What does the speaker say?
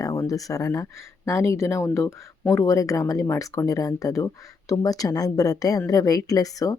ಒಂದು ಸರನ. ನಾನು ಇದನ್ನು ಒಂದು 3.5 ಗ್ರಾಮಲ್ಲಿ ಮಾಡಿಸ್ಕೊಂಡಿರೋ ಅಂಥದ್ದು. ತುಂಬ ಚೆನ್ನಾಗಿ ಬರುತ್ತೆ, ಅಂದರೆ ವೆಯ್ಟ್ಲೆಸ್ಸು.